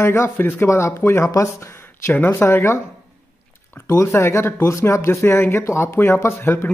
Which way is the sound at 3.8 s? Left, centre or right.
Left.